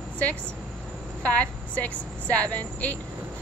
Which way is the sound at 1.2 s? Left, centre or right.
Centre.